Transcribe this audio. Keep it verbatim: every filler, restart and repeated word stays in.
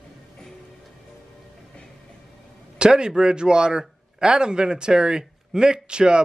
Teddy Bridgewater, Adam Vinatieri, Nick Chubb.